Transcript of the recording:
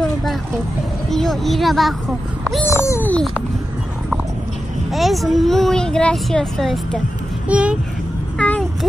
Abajo. Y yo ir abajo. ¡Uy! Es muy gracioso esto. Y antes.